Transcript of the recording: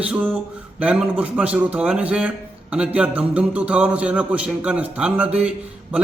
શું ડાયમંડ બુર્સમાં શરૂ થવાની છે અને ત્યાં ધમધમતું થવાનું છે, એમાં કોઈ શંકાને સ્થાન નથી. ભલે.